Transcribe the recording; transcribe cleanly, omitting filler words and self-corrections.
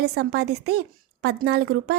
సంపాదిస్తే 14 రూపాయలు.